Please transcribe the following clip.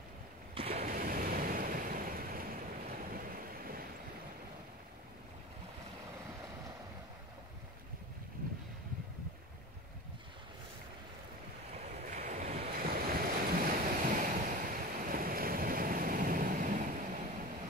(no speech)